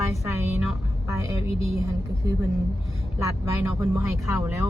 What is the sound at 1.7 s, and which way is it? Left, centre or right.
Speech, centre.